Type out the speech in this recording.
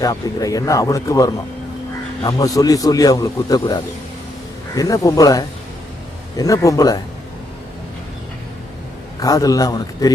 அப்படிங்கிற எண்ணம் அவனுக்கு வரணும். நம்ம சொல்லி சொல்லி அவங்களை குத்தக்கூடாது. என்ன பொம்பளை, என்ன பொம்பளை, காதல்னா அவனுக்கு தெரியும்.